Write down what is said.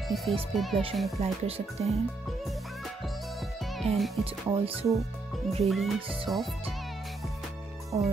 अपने फेस पे blush on apply कर सकते हैं and it's also really soft. और।